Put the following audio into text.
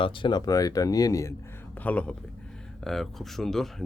আছেন আপনারা এটা নিয়ে নিয়েন, ভালো হবে। খুব সুন্দর।